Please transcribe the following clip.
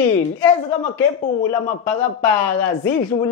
Ezikamagebhula amabhakabhaka zidlule.